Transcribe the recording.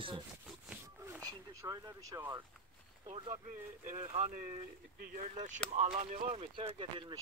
Şimdi şöyle bir şey var. Orada bir hani bir yerleşim alanı var mı? Terk edilmiş.